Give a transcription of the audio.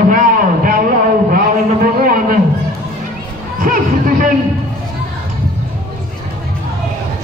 Foul, down low, foul number 1. Substitution.